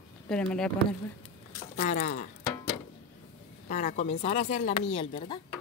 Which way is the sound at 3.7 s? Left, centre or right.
Left.